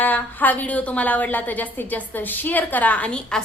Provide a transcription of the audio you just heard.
हा व्हिडिओ तुम्हाला आवडला तर जास्तीत जास्त शेअर करा आणि.